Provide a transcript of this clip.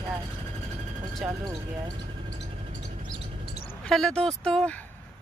वो चालू हो गया है। हेलो दोस्तों,